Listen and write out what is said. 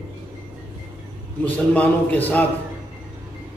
मुसलमानों के साथ।